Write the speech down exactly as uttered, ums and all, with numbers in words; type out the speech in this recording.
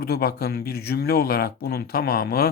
Bakın bir cümle olarak bunun tamamı.